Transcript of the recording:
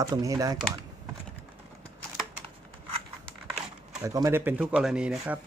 ตรงนี้ให้ได้ก่อน แต่ก็ไม่ได้เป็นทุกกรณีนะครับ